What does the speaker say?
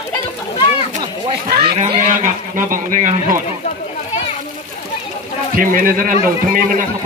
Jeremia gapna bang·jaengahakon. Team manager-an dongtimemina.